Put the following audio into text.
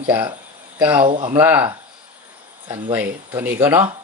จะกล่าวอำลา กันไว้เท่านี้ก่อนเนาะ